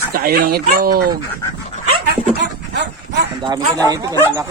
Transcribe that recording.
Tayo ng itlog. Ang dami ko ng itlog, ang lalaki.